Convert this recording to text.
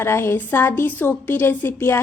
आहे. साधी सोपी रेसिपी.